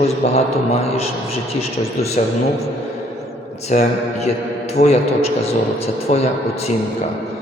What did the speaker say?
Багато маєш в житті, щось досягнув, це є твоя точка зору, це твоя оцінка.